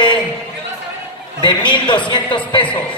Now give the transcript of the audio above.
De 1,200 pesos.